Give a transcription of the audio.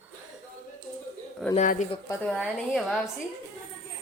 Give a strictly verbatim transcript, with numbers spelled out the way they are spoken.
અને આદિ પપ્પા તો આયા નહીં, હવે આવશે.